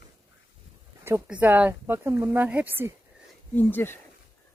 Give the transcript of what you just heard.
Çok güzel. Bakın, bunlar hepsi incir.